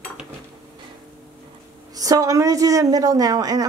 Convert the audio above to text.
So I'm going to do the middle now, and